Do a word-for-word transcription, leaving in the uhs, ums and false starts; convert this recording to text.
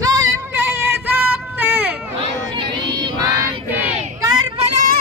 जुल्म के ये ज़ाब्ते। हम नहीं मानते। करबला।